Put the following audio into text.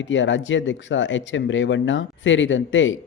ರಾಜ್ಯಾಧ್ಯಕ್ಷ ಎಚ್ಎಂ ರೇವಣ್ಣ ಸೇರಿದಂತೆ.